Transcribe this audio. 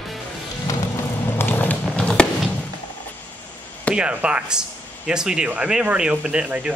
We got a box. Yes, we do. I may have already opened it, and I do